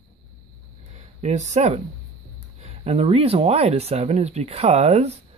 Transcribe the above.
is 7. And the reason why it is 7 is because